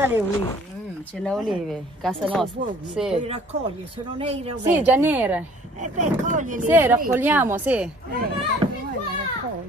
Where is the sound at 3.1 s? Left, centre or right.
Right.